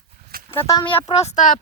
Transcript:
Та там я просто.